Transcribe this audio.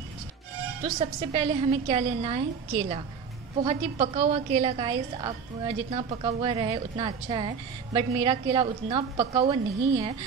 तो सबसे पहले हमें क्या लेना है, केला। बहुत ही पका हुआ केला गाइस, आप जितना पका हुआ रहे उतना अच्छा है, बट मेरा केला उतना पका हुआ नहीं है।